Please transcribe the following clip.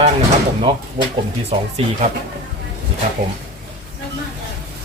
างนะครับผมเนาะวงกลมที่24ครับ นี่ครับผม